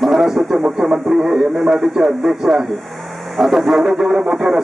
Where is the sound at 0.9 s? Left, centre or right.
Centre.